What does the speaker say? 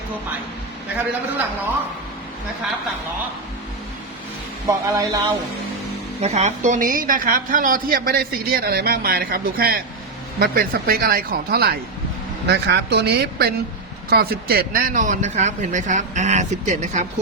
ทั่วไปนะครับเดี๋ยวเรามาดูหลังล้อนะครับหลังล้อ บอกอะไรเรา นะครับ ตัวนี้นะครับถ้าล้อเทียบไม่ได้ซีเรียสอะไรมากมายนะครับ ดูแค่ มันเป็นสเปคอะไรของเท่าไหร่ นะครับ ตัวนี้เป็นขอบ 17 แน่นอนนะครับ เห็นไหมครับ17 นะครับ